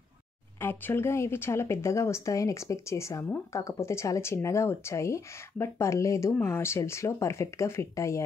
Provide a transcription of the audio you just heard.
యాక్చువల్గా ఇవి చాలా పెద్దగా వస్తాయని ఎక్స్పెక్ట్ చేశాము, కాకపోతే చాలా చిన్నగా వచ్చాయి. బట్ పర్లేదు, మా షెల్ఫ్స్లో పర్ఫెక్ట్గా ఫిట్ అయ్యాయి.